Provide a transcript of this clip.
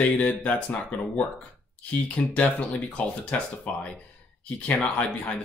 Stated that's not going to work. He can definitely be called to testify. He cannot hide behind the